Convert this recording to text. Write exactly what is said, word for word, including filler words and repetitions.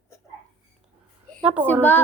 Kenapa orang Sebab.